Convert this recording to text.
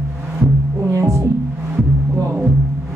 5年级，我。